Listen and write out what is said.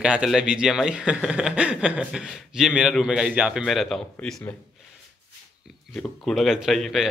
कहाँ चल रहा है BGMI। ये मेरा रूम है गाइस, यहाँ पे मैं रहता हूँ। इसमें देखो कूड़ा कचरा यहीं पे।